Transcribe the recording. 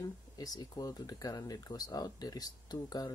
Is equal to the current that goes out. There is two current.